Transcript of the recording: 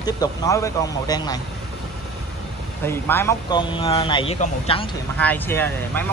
Tiếp tục nói với con màu đen này thì máy móc con này với con màu trắng thì mà hai xe thì máy móc.